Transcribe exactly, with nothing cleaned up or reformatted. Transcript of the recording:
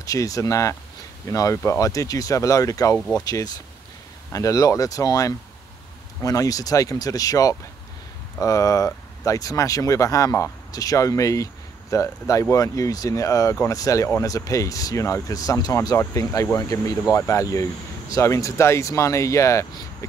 Watches and that, you know, but I did used to have a load of gold watches, and a lot of the time when I used to take them to the shop, uh, they'd smash them with a hammer to show me that they weren't using, uh, gonna sell it on as a piece, you know, 'cause sometimes I'd think they weren't giving me the right value. So in today's money, yeah,